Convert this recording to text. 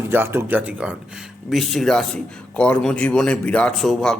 জাতক জাতিকা হন। বৃশ্চিক রাশি, কর্মজীবনে বিরাট সৌভাগ্য।